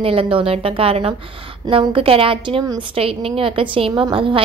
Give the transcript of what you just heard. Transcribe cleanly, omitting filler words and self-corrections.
തോന്നുന്നു കേട്ടോ. കാരണം നമുക്ക് കെരാറ്റിനും സ്ട്രെയിറ്റനിങ്ങും ഒക്കെ ചെയ്യുമ്പം അത്